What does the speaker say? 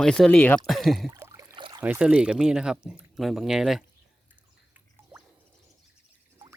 อยเซอรี่ครับ หอยเซอรี่กับมีนะครับหน่วยบักไงเลย